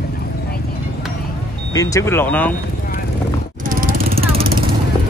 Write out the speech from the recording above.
Pin trứng vịt lộn không?